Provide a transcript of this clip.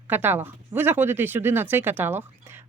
Каталог. Ви заходите сюди на цей каталог.